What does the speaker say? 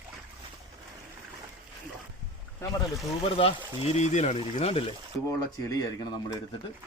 ഞാൻ പറഞ്ഞല്ലേ, ട്യൂബർ ഇതാ ഈ രീതിയിലാണ് ഇരിക്കുന്നത്, കണ്ടില്ലേ? ഇതുപോലുള്ള ചെളിയായിരിക്കണം നമ്മൾ എടുത്തിട്ട്.